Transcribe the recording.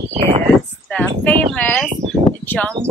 Is the famous Jumbo.